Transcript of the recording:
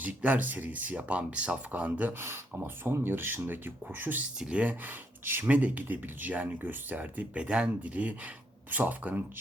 Birincilikler serisi yapan bir safkandı. Ama son yarışındaki koşu stili çime de gidebileceğini gösterdi. Beden dili bu safkanın.